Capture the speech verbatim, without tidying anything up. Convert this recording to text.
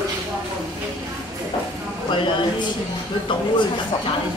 貴啦，佢倒去就。